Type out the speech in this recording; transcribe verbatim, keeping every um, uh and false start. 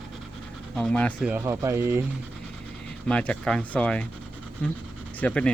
ออกมาเสือเขาไป มาจากกลางซอย หึเสือไปไหน